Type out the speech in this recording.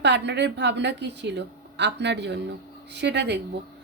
পার্টনারের ভাবনা কি ছিল আপনার জন্য সেটা দেখব।